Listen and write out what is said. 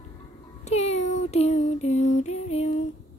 Do, do, do, do, do.